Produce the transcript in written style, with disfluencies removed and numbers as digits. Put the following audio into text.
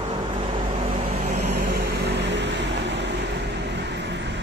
(no speech)